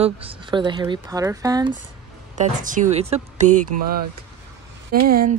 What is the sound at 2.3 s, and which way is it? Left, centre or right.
Speech, right.